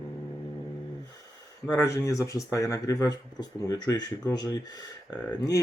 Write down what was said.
Na razie nie zaprzestaję nagrywać, po prostu mówię, czuję się gorzej. Nie.